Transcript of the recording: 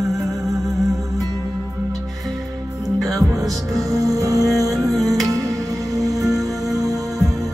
That was then.